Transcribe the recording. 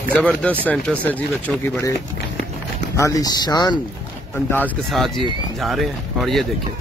ज़बरदस्त एंट्रेंस है जी बच्चों की, बड़े आलीशान अंदाज के साथ ये जा रहे हैं। और ये देखें।